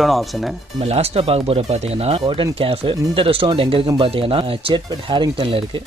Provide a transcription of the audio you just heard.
Option. நம்ம லாஸ்ட்டாக பார்க்க போகிற பார்த்தீங்கன்னா கார்டன் கேஃபே. இந்த ரெஸ்டாரண்ட் எங்கே இருக்குன்னு பார்த்தீங்கன்னா சேட்பேட் ஹேரிங்டனில் இருக்குது.